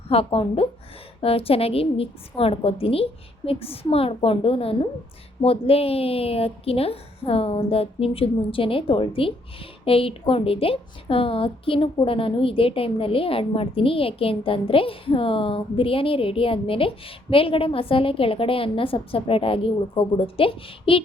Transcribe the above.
ಹಾಕ್ಕೊಂಡು ಚೆನ್ನಾಗಿ ಮಿಕ್ಸ್ ಮಾಡ್ಕೊತೀನಿ. ಮಿಕ್ಸ್ ಮಾಡಿಕೊಂಡು ನಾನು ಮೊದಲೇ ಅಕ್ಕಿನ ಒಂದು 10 ನಿಮಿಷದ ಮುಂಚೆಯೇ ತೊಳೆದು ಇಟ್ಕೊಂಡಿದ್ದೆ. ಅಕ್ಕಿನೂ ಕೂಡ ನಾನು ಇದೇ ಟೈಮ್ನಲ್ಲಿ ಆ್ಯಡ್ ಮಾಡ್ತೀನಿ. ಯಾಕೆ ಅಂತಂದರೆ ಬಿರಿಯಾನಿ ರೆಡಿ ಆದಮೇಲೆ ಮೇಲ್ಗಡೆ ಮಸಾಲೆ, ಕೆಳಗಡೆ ಅನ್ನ ಸಪ್ರೇಟಾಗಿ ಉಳ್ಕೊಬಿಡುತ್ತೆ. ಈ.